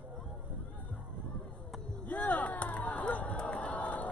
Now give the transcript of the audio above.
Yeah!